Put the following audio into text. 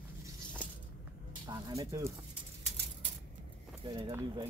Tàn 2,4 m. Cây này giao lưu với.